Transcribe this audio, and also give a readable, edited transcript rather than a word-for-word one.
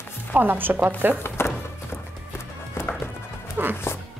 O, na przykład tych.